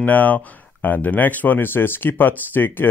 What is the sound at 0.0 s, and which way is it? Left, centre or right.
Speech, left.